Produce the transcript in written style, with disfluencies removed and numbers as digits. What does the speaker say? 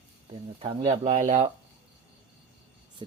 เปลี่ยนกระถางเรียบร้อยแล้ว